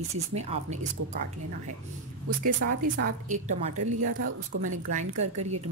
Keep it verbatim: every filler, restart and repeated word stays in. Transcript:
Pieces में आपने इसको काट लेना है। उसके साथ ही साथ एक टमाटर लिया था, उसको मैंने ग्राइंड कर कर ये।